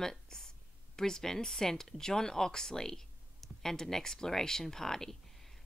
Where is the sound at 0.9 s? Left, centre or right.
Centre.